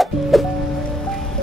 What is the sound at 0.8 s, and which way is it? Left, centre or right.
Music, centre.